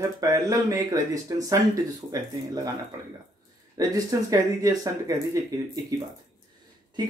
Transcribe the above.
है पैरेलल में एक रेजिस्टेंस, शंट जिसको कहते हैं, लगाना पड़ेगा। रेजिस्टेंस कह दीजिए, शंट कह दीजिए, एक ही बात है, ठीक।